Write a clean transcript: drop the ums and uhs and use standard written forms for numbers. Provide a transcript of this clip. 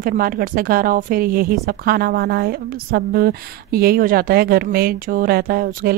फिर मार्केट से घर आओ, फिर यही सब खाना वाना सब यही हो जाता है घर में जो रहता है उसके।